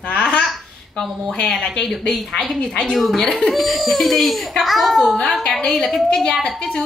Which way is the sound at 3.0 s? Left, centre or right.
Centre.